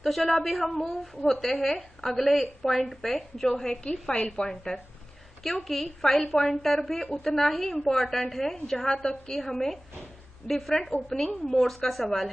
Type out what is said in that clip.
तो चलो अभी हम मूव होते हैं अगले पॉइंट पे, जो है कि फाइल पॉइंटर, क्योंकि फाइल पॉइंटर भी उतना ही इम्पोर्टेंट है जहां तक कि हमें different opening modes का सवाल।